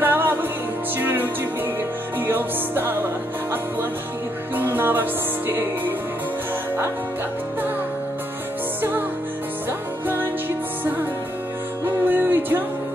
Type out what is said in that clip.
Быть людьми, я устала от плохих новостей. А когда все закончится, мы уйдем.